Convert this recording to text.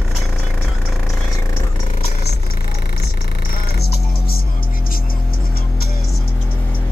You ain't got no paper, that's the rules. High as fuck, sloppy drunk when I'm passing through.